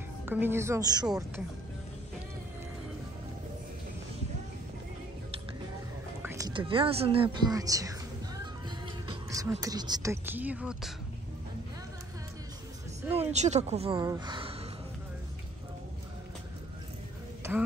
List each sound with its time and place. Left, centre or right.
0.2 s a woman's voice: centre
6.2 s speech: centre
8.6 s music: centre
13.1 s speech: right
17.4 s a sound: centre